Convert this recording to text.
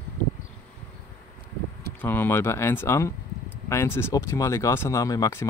Fangen wir mal bei 1 an. 1 ist optimale Gasannahme, maximal.